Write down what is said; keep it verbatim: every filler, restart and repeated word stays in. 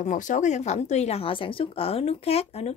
Một số cái sản phẩm tuy là họ sản xuất ở nước khác, ở nước.